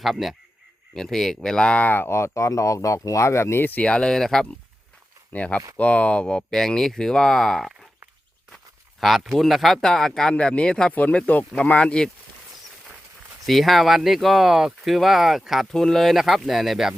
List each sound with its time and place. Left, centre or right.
0.0 s speech: centre
1.8 s speech: left
2.0 s speech: left
3.6 s speech: left
3.8 s speech: centre
5.3 s speech: left; by 9.8 s centre
9.8 s speech: centre
10.3 s speech: left
13.4 s speech: centre
15.7 s speech: centre